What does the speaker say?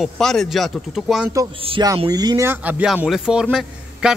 Pareggiato tutto quanto, siamo in linea, abbiamo le forme.